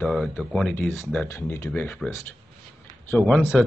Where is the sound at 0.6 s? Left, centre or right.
Centre.